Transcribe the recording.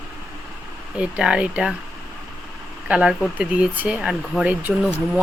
এটা আর এটা কালার করতে দিয়েছে। আর ঘরের জন্য হোমওয়ার্ক।